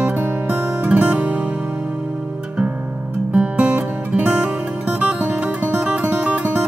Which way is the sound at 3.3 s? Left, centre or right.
Centre.